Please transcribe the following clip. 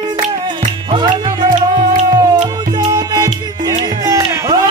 हाल मेरा, जाना किसी ने।